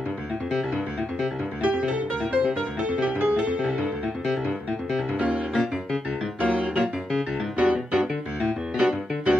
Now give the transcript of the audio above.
(no speech)